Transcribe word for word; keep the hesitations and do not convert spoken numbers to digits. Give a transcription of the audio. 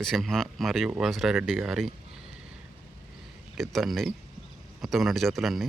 సింహ మరియు వాసరారెడ్డి గారి గిత్తండి. మొత్తం రెండు జతలండి.